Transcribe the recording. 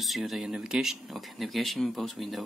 You the navigation. Okay, navigation in both window.